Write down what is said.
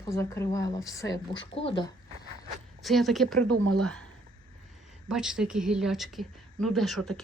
Позакривала все, бо шкода. Це я таке придумала. Бачите, які гіллячки. Ну де що таке?